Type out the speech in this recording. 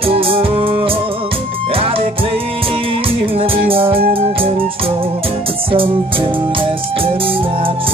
The world, how they claim that we are in control, but something less than natural.